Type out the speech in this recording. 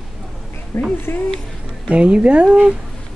Crazy. There you go.